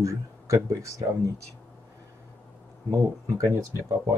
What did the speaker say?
Как бы их сравнить? Ну, наконец мне попали.